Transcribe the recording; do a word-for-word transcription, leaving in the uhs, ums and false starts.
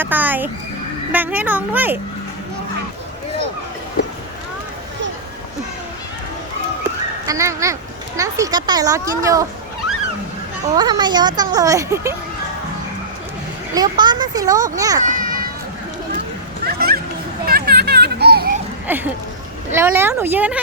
ระต่าย แบ่งให้น้องด้วย อ่ะนั่งนั่งนั่งสิกระต่ายรอกินอยู่ โอ้ทำไมเยอะจังเลย เลี้ยวป้อนมาสิลูกเนี่ย แล้วแล้วหนูยื่นให้